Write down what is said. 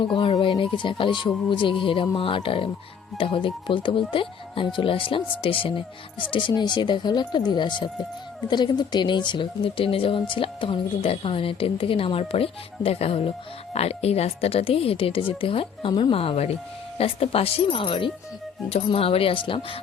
ঘর বাড়ি নেই, কিছু না, খালি সবুজে ঘেরা মাঠ। আর দেখো দেখ বলতে বলতে আমি চলে আসলাম স্টেশনে। স্টেশনে এসে দেখা হলো একটা দিদার সাথে। দিদাটা কিন্তু ট্রেনেই ছিল, কিন্তু ট্রেনে যখন ছিলাম তখন কিন্তু দেখা হয় না, ট্রেন থেকে নামার পরে দেখা হলো। আর এই রাস্তাটা দিয়ে হেঁটে হেঁটে যেতে হয় আমার মা বাড়ি, রাস্তার পাশেই মা বাড়ি। যখন মা বাড়ি আসলাম।